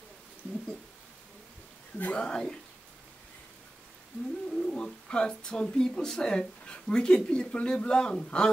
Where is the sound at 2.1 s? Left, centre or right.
Centre.